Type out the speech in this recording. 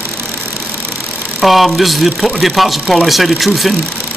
This is the Apostle Paul. I say the truth in